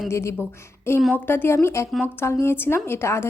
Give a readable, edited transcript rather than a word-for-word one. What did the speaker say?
দিয়ে দিব। এই মগটা দিয়ে আমি এক মগ চাল নিয়েছিলাম, এটা আধা।